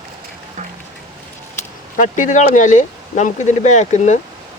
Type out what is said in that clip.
cut ചെയ്ത് കളഞ്ഞാൽ നമുക്കിതിന്റെ ബാക്കിൽ നിന്ന്